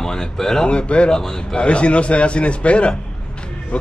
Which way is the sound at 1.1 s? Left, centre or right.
Centre.